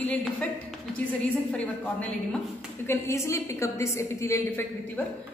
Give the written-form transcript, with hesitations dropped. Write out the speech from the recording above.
Defect, which is the reason for your corneal edema. You can easily pick up this epithelial defect with your